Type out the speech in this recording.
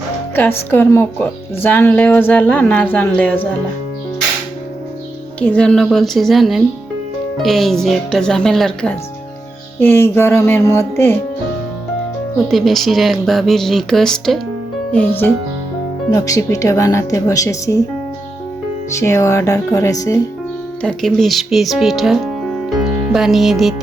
কাজকর্ম জানলেও জ্বালা, না জানলেও জ্বালা। কি জন্য বলছি জানেন? এই যে একটা ঝামেলার কাজ, এই গরমের মধ্যে প্রতিবেশীর এক ভাবির রিকোয়েস্টে এই যে নকশি পিঠা বানাতে বসেছি। সে অর্ডার করেছে, তাকে 20 পিস পিঠা বানিয়ে দিতে।